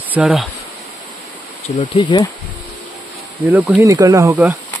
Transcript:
सारा। चलो ठीक है, ये लोग को ही निकलना होगा।